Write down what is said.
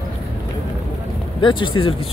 Де чишти зилки.